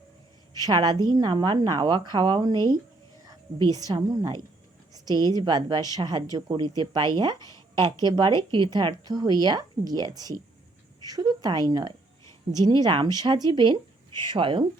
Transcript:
সারাদিন আমার নাওয়া খাওয়াও নেই, বিশ্রামও নাই। স্টেজ বাঁধবার সাহায্য করিতে পাইয়া একেবারে কৃতার্থ হইয়া গিয়াছি। শুধু তাই নয়, যিনি রাম সাজিবেন স্বয়ং।